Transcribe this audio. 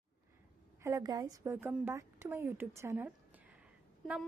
Hello guys, welcome back to my YouTube channel.